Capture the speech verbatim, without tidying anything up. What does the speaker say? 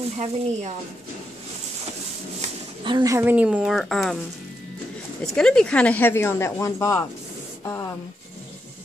Don't have any, um, I don't have any more, um, it's gonna be kinda heavy on that one box. Um,